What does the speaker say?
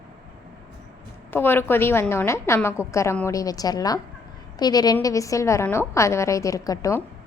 இப்போ ஒரு கொதி வந்தோடனே நம்ம குக்கரை மூடி வச்சிடலாம். இப்போ இது 2 விசில் வரணும், அது வரை இது இருக்கட்டும்.